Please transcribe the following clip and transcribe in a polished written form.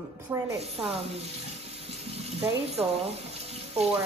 Planted some basil for